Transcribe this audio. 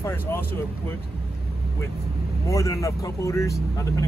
Is also equipped with more than enough cup holders. Now, depending